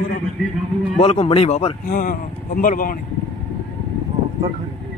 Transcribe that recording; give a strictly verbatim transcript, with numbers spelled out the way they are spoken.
Ball घूमनी वापर। हाँ, fumble Bavani.